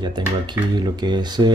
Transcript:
Ya tengo aquí lo que es